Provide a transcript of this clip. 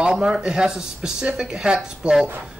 Walmart. It has a specific hex bolt.